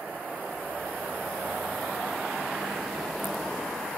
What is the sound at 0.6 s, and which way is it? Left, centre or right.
Vehicle, right.